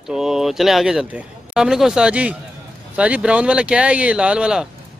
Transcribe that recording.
तो चलें आगे चलते हैं। अस्सलाम वालेकुम उस्ताद जी। उस्ताद जी ब्राउन वाला क्या है, ये लाल वाला?